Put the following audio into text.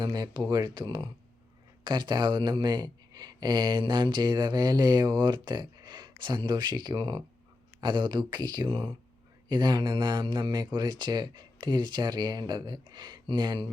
നമ്മെ പുകഴ്ത്തുമോ? കർത്താവ് നമ്മെ നാം ചെയ്ത വേലയെ ഓർത്ത് സന്തോഷിക്കുമോ അതോ ദുഃഖിക്കുമോ? ഇതാണ് നാം നമ്മെക്കുറിച്ച് തിരിച്ചറിയേണ്ടത്. ഞാൻ.